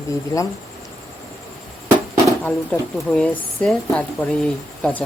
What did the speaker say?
দিয়ে দিলাম। আলুটা একটু হয়ে এসছে, তারপরে এই কাঁচা।